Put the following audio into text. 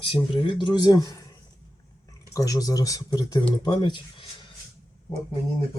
Всім привіт, друзі! Покажу зараз оперативну пам'ять. От мені не